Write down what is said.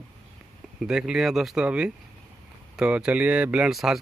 देख लिए हैं दोस्तों अभी। तो चलिए ब्लेंड साइज।